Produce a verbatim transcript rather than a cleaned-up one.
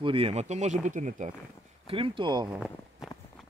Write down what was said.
Хворіємо, а то може бути не так. Крім того,